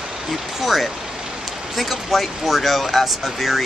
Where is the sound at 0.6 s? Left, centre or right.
Centre.